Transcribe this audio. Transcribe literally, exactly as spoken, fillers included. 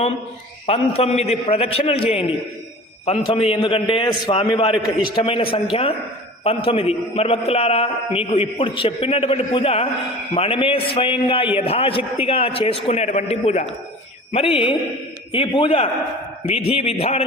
పంతొమ్మిది ప్రదక్షిణలు చేయండి. పంతొమ్మిది ఎందుకంటే స్వామివారికి ఇష్టమైన సంఖ్య పంతొమ్మిది. మరి భక్తులారా, మీకు ఇప్పుడు చెప్పినటువంటి పూజ మనమే స్వయంగా యథాశక్తిగా చేసుకునేటువంటి పూజ. మరి ఈ పూజ విధి విధానం.